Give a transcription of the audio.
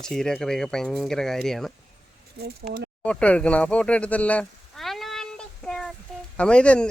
ചീരക്കറിയൊക്കെ ഭയങ്കര കാര്യമാണ്. ഫോട്ടോ എടുക്കണം. ഫോട്ടോ എടുത്തല്ല അമ്മ. ഇത്.